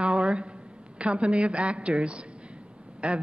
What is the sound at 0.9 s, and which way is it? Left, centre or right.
A woman's voice, right.